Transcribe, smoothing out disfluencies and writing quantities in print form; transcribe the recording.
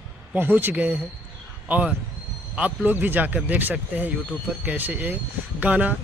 पहुंच गए हैं और आप लोग भी जाकर देख सकते हैं यूट्यूब पर कैसे ये गाना।